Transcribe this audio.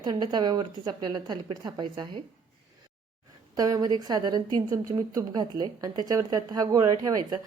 थंड तव्यावरतीच आपल्याला थालीपीठ थापायचं आहे. तव्यामध्ये एक साधारण 3 चमचे मी तूप घातले आणि त्याच्यावरती आता हा गोळा ठेवायचा.